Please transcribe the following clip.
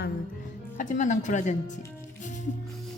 하지만 난 굴하지 않지.